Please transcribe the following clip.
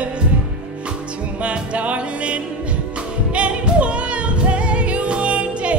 To my darling, and while they were